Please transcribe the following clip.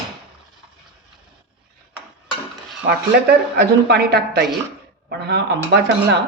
वाटलं तर अजून पाणी टाकता येईल, पण हा आंबा चांगला.